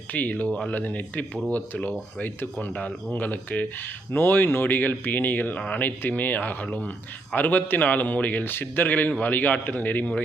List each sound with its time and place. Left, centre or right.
0.1 s speech: left
0.7 s speech: left
5.5 s speech: left